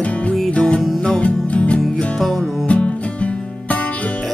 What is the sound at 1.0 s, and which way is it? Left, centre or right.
Music, left.